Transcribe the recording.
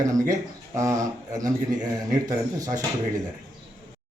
ನಮಗೆ ನೀಡ್ತಾರೆ ಅಂತ ಶಾಸಕರು ಹೇಳಿದ್ದಾರೆ.